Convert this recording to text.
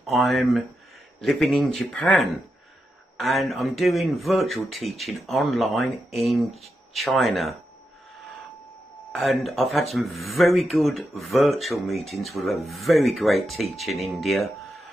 I'm living in Japan and I'm doing virtual teaching online in China. And I've had some very good virtual meetings with a very great teacher in India.